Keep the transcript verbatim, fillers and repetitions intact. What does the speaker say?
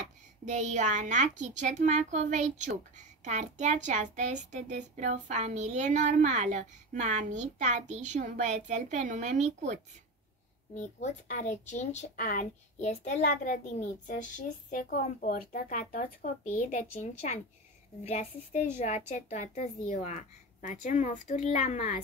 De Ioana Chicet Macoveiciuc. Cartea aceasta este despre o familie normală, mami, tati și un băiețel pe nume Micuț. Micuț are cinci ani, este la grădiniță și se comportă ca toți copiii de cinci ani. Vrea să se joace toată ziua, face mofturi la masă.